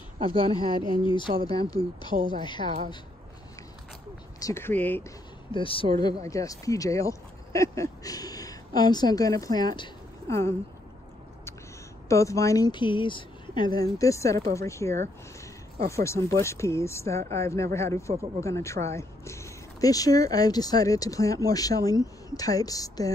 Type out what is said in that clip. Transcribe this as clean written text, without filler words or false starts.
I've gone ahead and used all the bamboo poles I have to create this sort of, I guess, pea jail. So I'm going to plant both vining peas, and then this setup over here are for some bush peas that I've never had before, but we're going to try. This year I've decided to plant more shelling types than